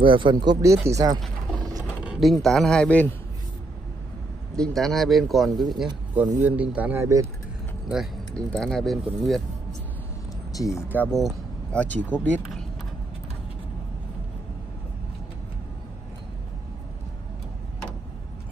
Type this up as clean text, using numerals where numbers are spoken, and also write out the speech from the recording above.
Về phần cốp đít thì sao? Đinh tán hai bên. Đinh tán hai bên còn quý vị nhé, còn nguyên đinh tán hai bên. Đây, đinh tán hai bên còn nguyên. Chỉ cabo, chỉ cốp đít.